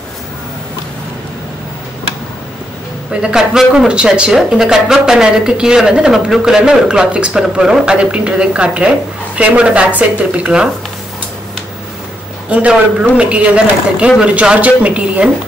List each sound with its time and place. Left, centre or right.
3.1 s speech: centre
12.4 s speech: centre